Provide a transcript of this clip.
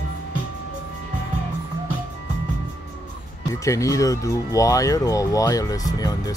You can either do wired or wirelessly on this.